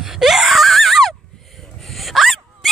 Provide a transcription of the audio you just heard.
I